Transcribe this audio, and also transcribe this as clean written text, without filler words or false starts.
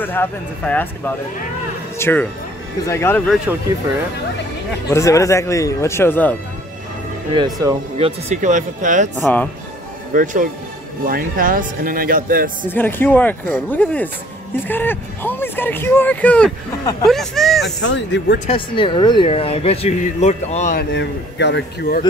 What happens if I ask about it? It's true. Because I got a virtual queue for it. What is it? What exactly? What shows up? Okay, so we go to Secret Life of Pets. Virtual line pass, and then I got this. He's got a QR code. Look at this. He's got a homie's got a QR code. What is this? I'm telling you, dude, we're testing it earlier. I bet you he looked on and got a QR code.